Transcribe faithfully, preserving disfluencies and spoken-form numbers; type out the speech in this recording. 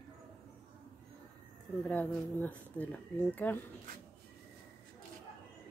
Sembrado algunas de las fincas.